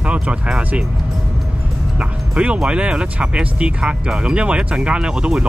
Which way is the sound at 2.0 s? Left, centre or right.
Right.